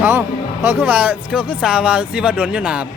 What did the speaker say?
เอ้าเขาคือว่าเขาคือสาว่าศิวดลอยู่หน้า